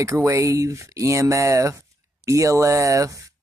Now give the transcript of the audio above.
Microwave, EMF, ELF.